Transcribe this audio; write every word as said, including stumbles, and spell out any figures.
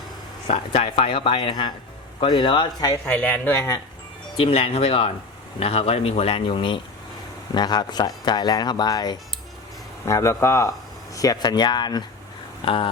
จ่ายไฟเข้าไปนะฮะก็อื่นแล้วก็ใช้สายแลนด้วยฮะ จิ้มแลนเข้าไปก่อนนะครับ ก็จะมีหัวแลนอยู่ตรงนี้ นะครับจ่ายแลนเข้าไป นะครับ แล้วก็เสียบสัญญาณ